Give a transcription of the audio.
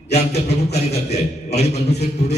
जे आमचे प्रमुख कार्यकर्ते आहेत, माझे बंडू शेठ.